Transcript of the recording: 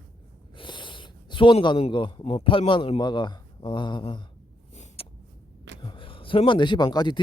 수원 가는 거 뭐 8만 얼마가, 설마 4시 반까지.